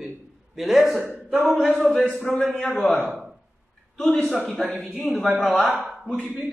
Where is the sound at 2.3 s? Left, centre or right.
Centre.